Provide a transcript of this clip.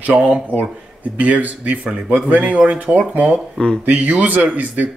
jump or it behaves differently. But when you are in torque mode, the user is the